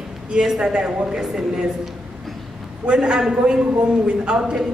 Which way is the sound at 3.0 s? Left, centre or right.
Centre.